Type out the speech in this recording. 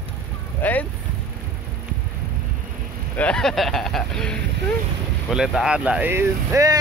Boleh tahan lah.